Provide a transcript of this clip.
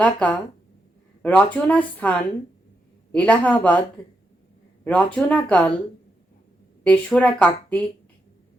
এলাকা, রচনা স্থান এলাহাবাদ, রচনাকাল 3রা কার্তিক।